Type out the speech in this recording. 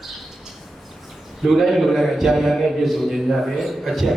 လူတိုင်းလူတိုင်း အကြံဉာဏ်နဲ့ ပြည့်စုံကြကြတယ်။ အကြံ